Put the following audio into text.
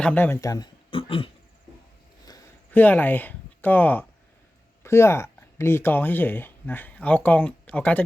ทำได้เหมือนกัน เพื่ออะไรก็ เพื่อรีกองเฉยๆนะเอากองเอาการ์ดจาก